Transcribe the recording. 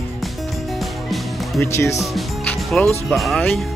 which is close by.